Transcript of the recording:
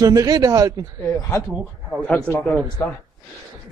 Noch eine Rede halten. Handtuch. Alles klar, Handtuch ist da.